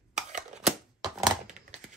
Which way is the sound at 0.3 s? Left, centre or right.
Right.